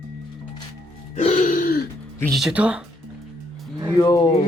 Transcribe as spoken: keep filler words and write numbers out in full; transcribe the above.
Widzicie to? Jo.